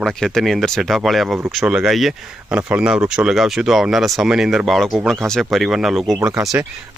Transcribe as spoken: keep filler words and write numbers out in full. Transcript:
આપણા ખેતરની અંદર સેઢા પાળે આવા વૃક્ષો લગાવીએ અને ફળના વૃક્ષો લગાવશું તો આવનારા સમયની અંદર બાળકો પણ ખાશે, પરિવારના લોકો પણ ખાશે.